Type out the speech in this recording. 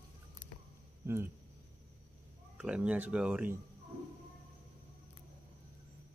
Klemnya juga ori.